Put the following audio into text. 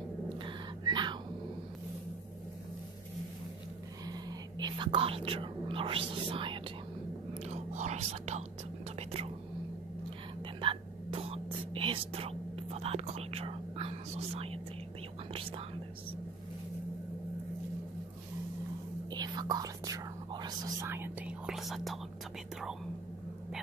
Now, if a culture or society holds a thought to be true, then that thought is true for that culture and society. Do you understand this? If a culture or a society holds a thought to be true, then